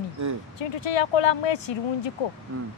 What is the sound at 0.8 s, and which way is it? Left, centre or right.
Speech, left.